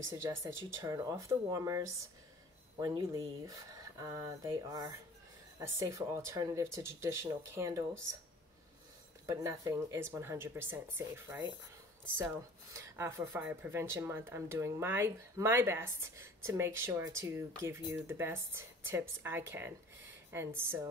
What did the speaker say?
Suggest that you turn off the warmers when you leave. They are a safer alternative to traditional candles, but nothing is 100% safe, right? So for Fire Prevention Month, I'm doing my best to make sure to give you the best tips I can. And so